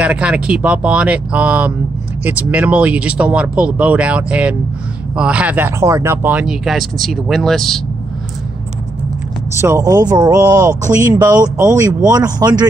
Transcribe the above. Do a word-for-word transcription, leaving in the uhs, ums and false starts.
Got to kind of keep up on it. Um, it's minimal. You just don't want to pull the boat out and uh, have that harden up on you. You guys can see the windlass. So overall, clean boat, only one hundred.